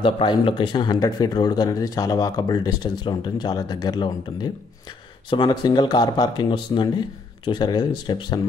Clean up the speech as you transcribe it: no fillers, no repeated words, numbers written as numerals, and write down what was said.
The prime location, 100 feet road అనేది చాలా walkable డిస్టెన్స్లో ఉంటుంది, చాలా దగ్గరలో ఉంటుంది. సో మనకు single car parking వస్తుందండి. చూశారు కదా, స్టెప్స్.